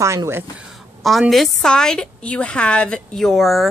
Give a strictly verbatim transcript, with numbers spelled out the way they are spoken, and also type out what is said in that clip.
Signed with. On this side, you have your